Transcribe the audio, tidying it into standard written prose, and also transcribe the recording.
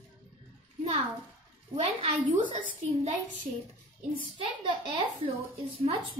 Now, when I use a streamlined shape, instead the airflow is much